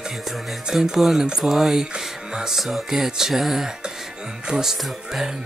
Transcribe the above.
Entro nel tempo non puoi, ma so che c'è un posto per.